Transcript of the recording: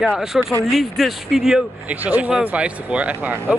Ja, een soort van liefdesvideo. Ik zou zeggen 150 hoor, echt waar.